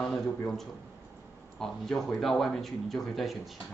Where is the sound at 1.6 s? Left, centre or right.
Centre.